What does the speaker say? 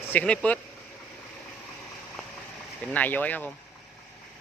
เสียงนุ้ยเปิด เป็นนายย้อยครับผม